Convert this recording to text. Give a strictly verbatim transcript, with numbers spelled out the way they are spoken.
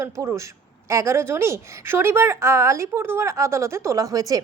পুরুষ। এগারো জনই শনিবার আলিপুরদুয়ার আদালতে তোলা হয়েছে।